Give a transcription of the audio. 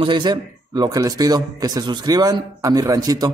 Se dice? Lo que les pido, que se suscriban a mi ranchito.